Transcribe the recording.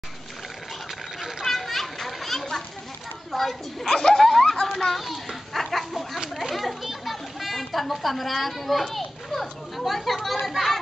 កាត់មុខកាមេរ៉ាគេ។